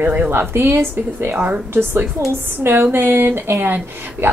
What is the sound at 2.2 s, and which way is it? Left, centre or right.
Speech, right.